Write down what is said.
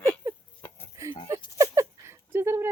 చూసారా?